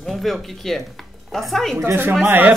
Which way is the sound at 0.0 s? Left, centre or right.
Centre.